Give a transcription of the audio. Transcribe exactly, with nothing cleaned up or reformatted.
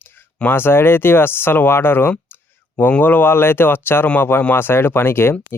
మా సైడ్ అయితే ఇవి అస్సలు వాడరు. ఒంగోలు వాళ్ళు అయితే వచ్చారు మా మా సైడ్ పనికి.